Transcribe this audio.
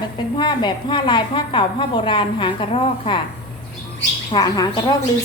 มันเป็นผ้าแบบผ้าลายผ้าเก่าผ้าโบราณหางกระรอกค่ะ ค่ะหางกระรอกลือ